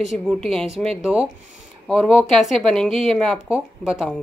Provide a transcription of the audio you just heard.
सी बूटी है इसमें दो, और वो कैसे बनेंगी ये मैं आपको बताऊंगी।